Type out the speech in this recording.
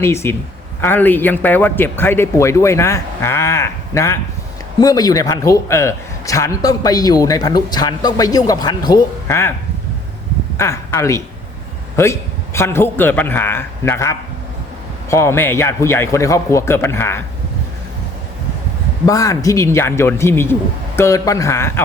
หนี้สินอาริยังแปลว่าเจ็บไข้ได้ป่วยด้วยนะ นะ เมื่อมาอยู่ในพันธุฉันต้องไปอยู่ในพันธุฉันต้องไปยุ่งกับพันธุฮะ อ่ะอริ เฮ้ยพันธุเกิดปัญหานะครับ พ่อแม่ญาติผู้ใหญ่คนในครอบครัวเกิดปัญหา บ้านที่ดินยานยนต์ที่มีอยู่ เกิดปัญหา